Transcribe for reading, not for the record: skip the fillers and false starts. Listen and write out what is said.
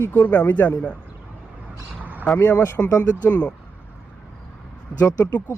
কি করবে আমি জানি না। আমি আমার সন্তানদের জন্য যতটুকু